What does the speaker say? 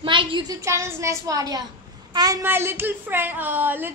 My YouTube channel is Ness Wadia. And my little friend,